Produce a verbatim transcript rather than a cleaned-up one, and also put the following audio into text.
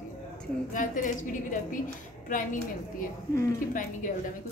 ज़्यादातर S V D with epi primi में होती है, ठीक है, प्राइमी ग्रेविडा में।